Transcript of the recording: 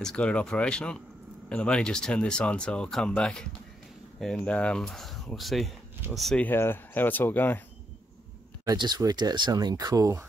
It's got it operational, and I've only just turned this on, so I'll come back and we'll see how it's all going. I just worked out something cool.